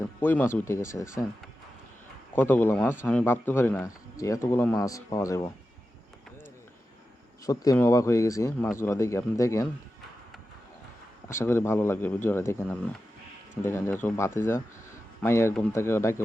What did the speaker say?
কই মাছ উঠে গেছে, দেখছেন কতগুলো মাছ। আমি ভাবতে পারি না যে এতগুলো মাছ পাওয়া যাবে। সত্যি আমি অবাক হয়ে গেছি মাছগুলো দেখে। আপনি দেখেন, আশা করি ভালো লাগবে ভিডিওটা দেখেন। আপনি দেখেন যে ভাতিজা মাইয়া ঘুম থেকে ডাকে।